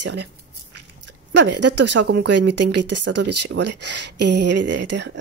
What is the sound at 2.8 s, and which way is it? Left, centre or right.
Speech, right.